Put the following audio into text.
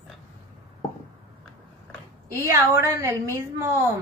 Y ahora en el mismo